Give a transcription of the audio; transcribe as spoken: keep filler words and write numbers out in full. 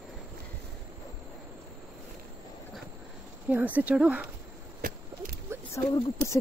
यहाँ से चढ़ो और ऊपर से।